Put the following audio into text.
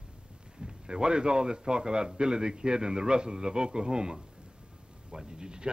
Say, what is all this talk about Billy the Kid and the rustlers of Oklahoma? Why,